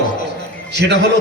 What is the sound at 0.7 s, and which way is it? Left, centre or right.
Speech, right.